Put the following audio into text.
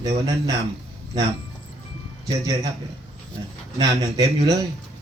แต่วันนั้นน้ำ เชิญครับ น้ำยังเต็มอยู่เลย